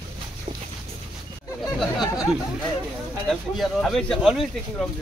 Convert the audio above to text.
We are always taking wrong.